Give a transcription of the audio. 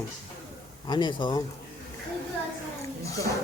안에서.